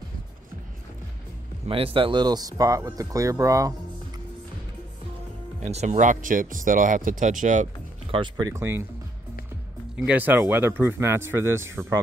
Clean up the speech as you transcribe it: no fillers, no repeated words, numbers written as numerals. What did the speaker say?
Minus that little spot with the clear bra and some rock chips that I'll have to touch up. Car's pretty clean. You can get a set of weatherproof mats for this for probably